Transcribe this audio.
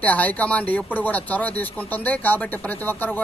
High command ఎప్పుడు కూడా చొరవ తీసుకుంటుంది. కాబట్టి ప్రతి ఒక్కరు కూడా.